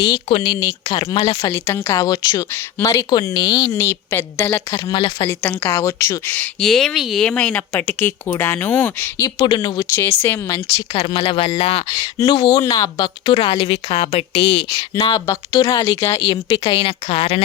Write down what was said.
కొన్ని నీ కర్మల ఫలితం కావచ్చు, మరికొన్ని నీ పెద్దల కర్మల ఫలితం కావచ్చు. ఏవి ఏమైనప్పటికీ కూడాను ఇప్పుడు నువ్వు చేసే మంచి కర్మల వల్ల నువ్వు నా భక్తురాలివి కాబట్టి, నా భక్తురాలిగా ఎంపికైన కారణ.